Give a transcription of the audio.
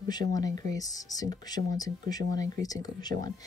Crochet 1 increase, single crochet 1, single crochet 1 increase, single crochet 1.